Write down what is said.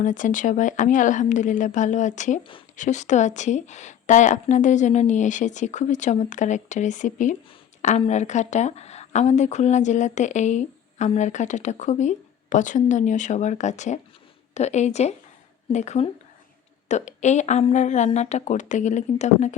আছেন সবাই? আমি আলহামদুলিল্লাহ ভালো আছি, সুস্থ আছি। তাই আপনাদের জন্য নিয়ে এসেছি খুবই চমৎকার একটা রেসিপি, আমড়ার খাটা। আমাদের খুলনা জেলাতে এই আমড়ার খাটাটা খুবই পছন্দনীয় সবার কাছে। তো এই যে দেখুন, তো এই আমড়ার রান্নাটা করতে গেলে কিন্তু আপনাকে